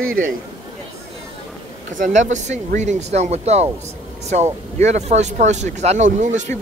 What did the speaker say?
Reading. Because I never see readings done with those. So you're the first person, because I know numerous people.